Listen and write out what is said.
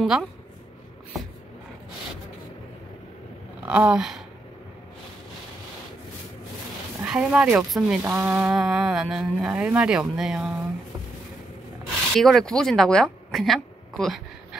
건강? 아, 할 말이 없습니다. 나는 할 말이 없네요. 이거를 구우신다고요? 그냥?